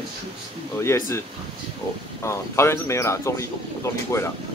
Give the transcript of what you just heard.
夜市，哦，桃园是没有啦，中坜会啦。